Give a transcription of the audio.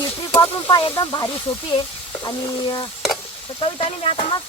ही trick वापरून पहा, एकदम भारी सोपी आहे. आणि तर कविताने मी आता मस्त.